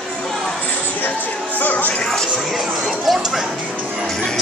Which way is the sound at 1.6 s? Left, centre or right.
Left.